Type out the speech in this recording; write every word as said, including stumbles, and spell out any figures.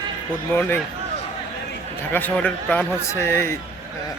Good morning. Dhaka শহরের প্রাণ হচ্ছে এই।